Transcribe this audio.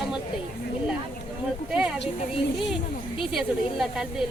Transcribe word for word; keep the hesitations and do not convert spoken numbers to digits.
మొలుతాయి. ఇలా మొలితే అవి తీసి తీసేసుడు. ఇలా కలిపి.